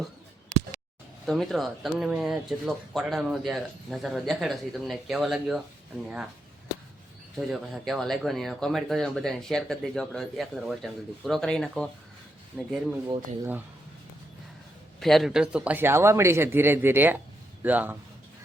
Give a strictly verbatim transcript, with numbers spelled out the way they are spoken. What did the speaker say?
તો મિત્રો, તમને મેં જેટલો કોટડાનો ત્યાં નજારો દેખાડ્યો છે એ તમને કેવો લાગ્યો? અને હા, જોજો પાછા કેવા લાગ્યો ને કોમેન્ટ કરજો અને બધાને શેર કરી દેજો. આપણે એક હજાર વોચ ટાઈમ જલ્દી પૂરો કરી નાખો. અને ગરમી બહુ થઈ ગયો. ફેર તો પાછી આવવા મળી છે ધીરે ધીરે. જો આમ.